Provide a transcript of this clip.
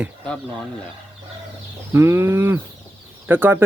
ครับนอนแหละ แต่ก่อน